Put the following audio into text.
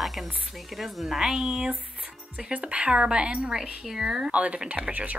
Black and sleek, it is nice. So here's the power button right here. All the different temperatures are